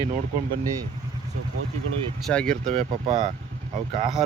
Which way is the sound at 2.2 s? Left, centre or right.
Centre.